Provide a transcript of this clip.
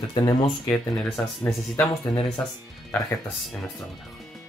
Tenemos que tener esas, necesitamos tener esas tarjetas en nuestra baraja.